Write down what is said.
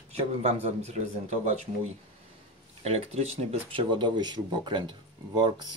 Chciałbym Wam zaprezentować mój elektryczny bezprzewodowy śrubokręt Worx